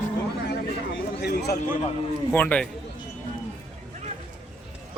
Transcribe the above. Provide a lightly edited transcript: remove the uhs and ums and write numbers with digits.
खोंड आहे.